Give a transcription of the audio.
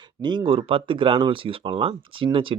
நீங்கள் ஒரு 10 granules use பண்ணலாம். சின்ன செடி.